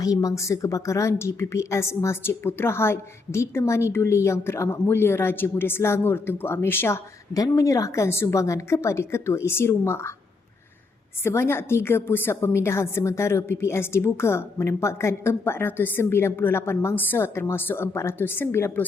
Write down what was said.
Mangsa kebakaran di PPS Masjid Putra Heights ditemani Duli Yang Teramat Mulia Raja Muda Selangor Tengku Amir Shah dan menyerahkan sumbangan kepada ketua isi rumah. Sebanyak tiga pusat pemindahan sementara PPS dibuka, menempatkan 498 mangsa termasuk 491.